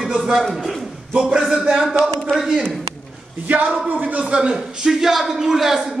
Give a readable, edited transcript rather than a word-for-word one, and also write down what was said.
Відеозвернення до президента України. Я робив відеозвернення, що я відмовляюся від